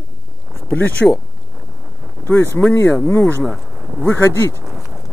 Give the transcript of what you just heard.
В плечо. То есть мне нужно выходить.